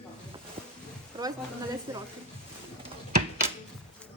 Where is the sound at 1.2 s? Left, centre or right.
Centre.